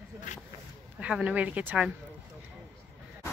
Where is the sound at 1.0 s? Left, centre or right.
Centre.